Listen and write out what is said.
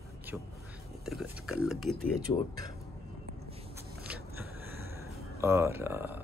क्यों? देखो कल लग गई थी ये चोट। और।